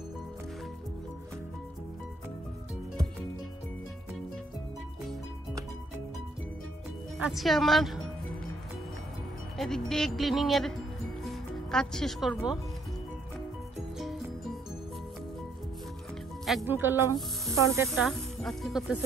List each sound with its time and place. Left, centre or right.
7.2 s speech: centre
9.6 s speech: centre
13.9 s music: centre
16.4 s speech: centre
17.8 s speech: centre